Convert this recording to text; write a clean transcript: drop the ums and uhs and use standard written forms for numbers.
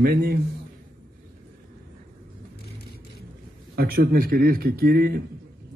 Αξιότιμες κυρίες και κύριοι,